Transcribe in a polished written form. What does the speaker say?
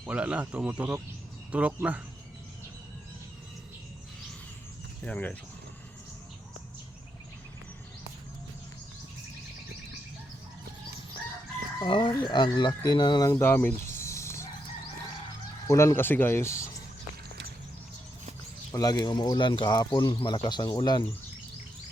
Wala na, tumuturok. Turok na. Yan guys. Ay, ang laki na ng damage. Ulan kasi guys. Palaging umuulan. Kahapon, malakas ang ulan.